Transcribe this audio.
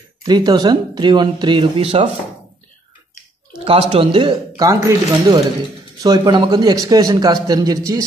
3313 rupees of cost வந்து கான்க்ரீட்டுக்கு வந்து வருது. ஸோ இப்போ நமக்கு வந்து எக்ஸ்கவேஷன் காஸ்ட் தெரிஞ்சிருச்சு.